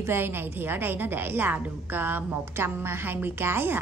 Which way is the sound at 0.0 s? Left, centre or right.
Centre.